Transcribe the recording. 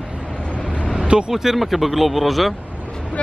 تۆ خۆ تێر مەکە بە گڵۆپ و ڕۆژە.